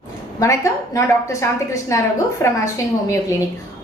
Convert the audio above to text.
வணக்கம், நான் doctor Shanthi Krishna Raghu from Ashwin homeo clinic.